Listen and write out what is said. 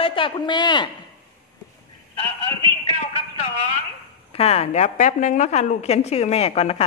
เลยจ้ะคุณแม่ เอาวิ่ง 9 กับ 2 ค่ะ เดี๋ยวแป๊บนึงเนาะค่ะ ลูกเขียนชื่อแม่ก่อนนะคะ